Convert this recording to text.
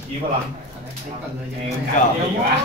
ชี้พลัง ก่อนเลย จบ